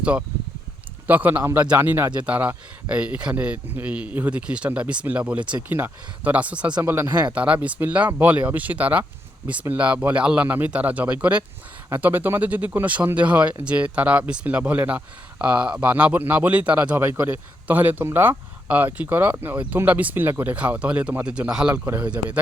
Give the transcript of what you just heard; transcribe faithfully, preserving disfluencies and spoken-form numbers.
তো তখন আমরা জানি না যে তারা এখানে এই ইহুদি খ্রিস্টানরা বিসমিল্লাহ বলেছে কি না। তো রাসূল সাল্লাল্লাহু আলাইহি ওয়াসাল্লাম বললেন, হ্যাঁ, তারা বিসমিল্লাহ বলে, অবশ্যই তারা বিসমিল্লাহ বলে, আল্লাহ নামেই তারা জবাই করে। তবে তোমাদের যদি কোনো সন্দেহ হয় যে তারা বিসমিল্লাহ বলে না বা না না বলেই তারা জবাই করে, তাহলে তোমরা কি করো, তোমরা বিসমিল্লাহ করে খাও, তাহলে তোমাদের জন্য হালাল করে হয়ে যাবে।